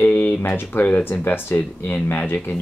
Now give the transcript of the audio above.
A Magic player that's invested in Magic and